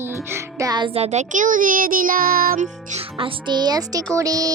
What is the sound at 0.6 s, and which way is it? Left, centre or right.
Music, right.